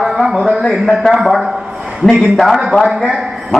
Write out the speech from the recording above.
முதல்ல என்னத்தான் பாடும். இன்னைக்கு இந்த ஆளு பாருங்க.